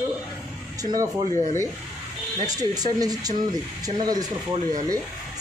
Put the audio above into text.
చిన్నగా ఫోల్డ్ చేయాలి. నెక్స్ట్ ఇటు సైడ్ నుంచి చిన్నగా తీసుకుని ఫోల్డ్ చేయాలి.